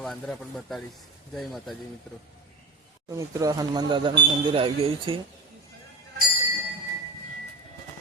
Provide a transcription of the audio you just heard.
વાંદરા પણ બતાડીશ. જય માતાજી મિત્રો. તો મિત્રો, હનુમાન દાદાનું મંદિર આવી ગયું છે.